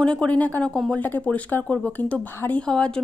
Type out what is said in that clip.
মনে করি না কেন কম্বলটাকে পরিষ্কার করব, কিন্তু ভারী হওয়ার জন্য।